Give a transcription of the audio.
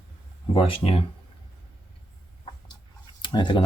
Właśnie tego.